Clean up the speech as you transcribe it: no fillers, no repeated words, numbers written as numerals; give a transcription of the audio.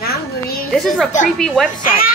This is a creepy website.